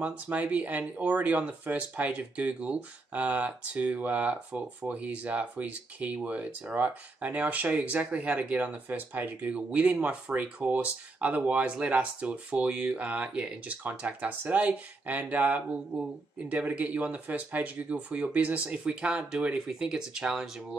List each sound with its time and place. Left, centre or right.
0.0 s speech: centre